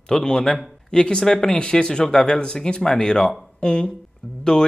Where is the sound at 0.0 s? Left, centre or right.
Centre.